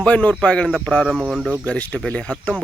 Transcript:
900 ರೂಪಾಯಿಗಳಿಂದ ಪ್ರಾರಂಭಗೊಂಡು ಗರಿಷ್ಠ ಬೆಲೆ 19.